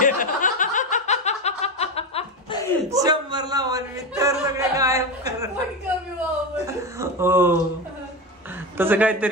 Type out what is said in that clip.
100 लावा आणि मी तर सगळे गायब कर. पोट कमी व्हावं म्हणून. हो, तसं काहीतरी.